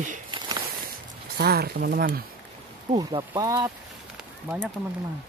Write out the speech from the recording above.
Besar teman-teman. Dapat banyak teman-teman.